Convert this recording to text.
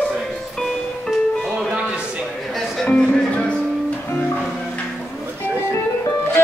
Hello, Don.